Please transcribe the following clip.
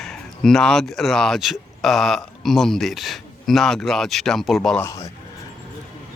নাগরাজ মন্দির, নাগরাজ টেম্পল বলা হয়।